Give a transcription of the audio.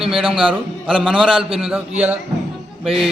Madam గారు వాళ్ళ మనవరాల పేరు మీద ఇవాళ.